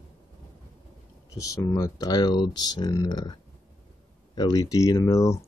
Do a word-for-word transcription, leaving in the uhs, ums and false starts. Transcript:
Just some uh, diodes and uh, L E D in the middle.